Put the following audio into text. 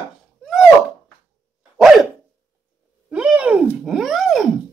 Não! Olha!